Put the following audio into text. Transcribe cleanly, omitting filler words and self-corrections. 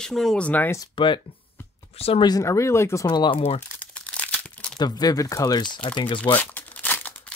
One was nice, but for some reason, I really like this one a lot more. The vivid colors, I think, is what